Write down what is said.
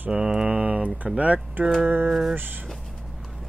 Some connectors.